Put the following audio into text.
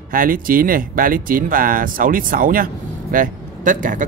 2 lít 9 này, 3 lít 9 và 6 lít 6 nhá. Đây, tất cả các.